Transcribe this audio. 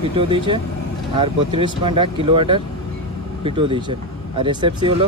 পিটিও দিয়েছে আর 32.1 কিলোওয়াটের পিটিও দিয়েছে। আর এসএফসি হলো।